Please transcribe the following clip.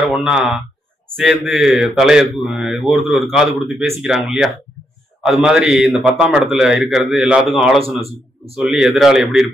ஒன்னா சேர்ந்து தலையை ஒருத்தர் ஒரு காது கொடுத்து பேசிக்கிறாங்க இல்லையா, அது மாதிரி இந்த 10ஆம் இடத்துல இருக்கிறது எல்லாத்துக்கும் ஆலோசனை சொல்லி எதிராளி எப்படி.